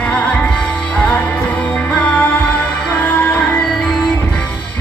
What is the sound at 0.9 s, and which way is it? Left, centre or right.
Music, centre.